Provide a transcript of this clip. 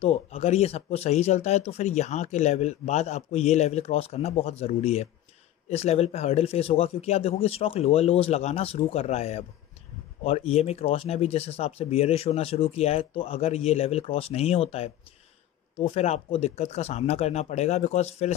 तो अगर ये सब कुछ सही चलता है तो फिर यहाँ के लेवल बाद आपको ये लेवल क्रॉस करना बहुत ज़रूरी है। इस लेवल पे हर्डल फेस होगा, क्योंकि आप देखोगे स्टॉक लोअर लोज लगाना शुरू कर रहा है अब, और EMA cross ने भी जिस हिसाब से बियरिश होना शुरू किया है, तो अगर ये लेवल क्रॉस नहीं होता है तो फिर आपको दिक्कत का सामना करना पड़ेगा, because फिर।